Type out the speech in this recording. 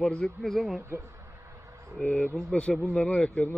Farz etmez ama mesela bunların ayaklarında.